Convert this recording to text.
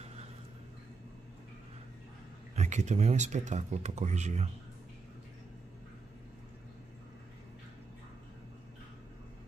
Aqui também é um espetáculo para corrigir, ó.